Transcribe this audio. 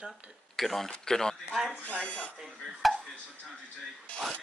Adopted. Good on, good on. I have to tell you something.